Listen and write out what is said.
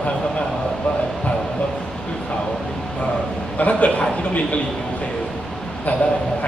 ทางพม่าก็แอบถ่ายแล้วก็ขึ้นเขา แต่ถ้าเกิดถ่ายที่โรงเรียนกะเหรี่ยงเนี่ยโอเค ถ่ายได้ครับ